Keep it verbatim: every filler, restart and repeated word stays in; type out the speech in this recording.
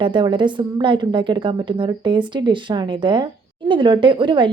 അത് വളരെ സിമ്പിളായിട്ട് ഉണ്ടാക്കിയെടുക്കാൻ പറ്റുന്ന ഒരു ടേസ്റ്റി ഡിഷാണിത്. ഇനി ഇതിലോട്ട് ഒരു വലിയ